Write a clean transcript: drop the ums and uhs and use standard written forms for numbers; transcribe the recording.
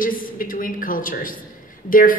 Between cultures. Their